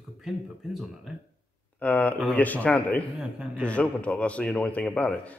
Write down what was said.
You could put pins on that there. Well, yes, you can do. Yeah, I can. Because it's open top. That's the annoying thing about it.